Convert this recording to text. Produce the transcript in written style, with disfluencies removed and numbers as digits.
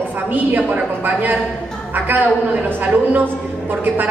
Familia por acompañar a cada uno de los alumnos, porque para